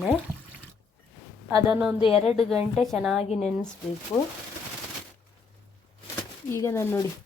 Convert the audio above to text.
ಅದನ್ನೊಂದು 2 ಗಂಟೆ ಚೆನ್ನಾಗಿ ನೆನೆಸಬೇಕು. ಈಗ ನಾನು ನೋಡಿ.